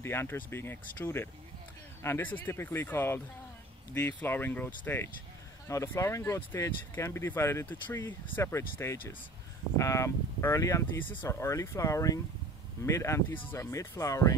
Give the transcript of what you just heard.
The anthers being extruded. And this is typically called the flowering growth stage. Now the flowering growth stage can be divided into three separate stages. Early anthesis or early flowering, mid-anthesis or mid-flowering,